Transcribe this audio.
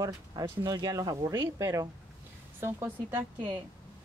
A ver si no ya los aburrí, pero son cositas que